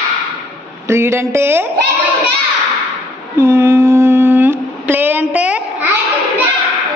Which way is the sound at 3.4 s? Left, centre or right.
Right.